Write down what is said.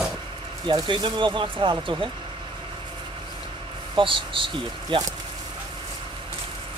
Ja, dan kun je het nummer wel van achterhalen, toch, hè? Passchier, ja.